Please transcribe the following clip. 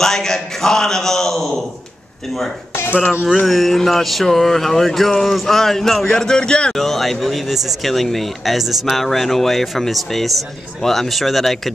Like a carnival! Didn't work. But I'm really not sure how it goes. Alright, no, we gotta do it again. Bill, I believe this is killing me. As the smile ran away from his face, well, I'm sure that I could.